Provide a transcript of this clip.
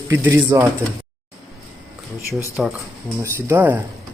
Підрізати. Коротше, ось так воно сідає.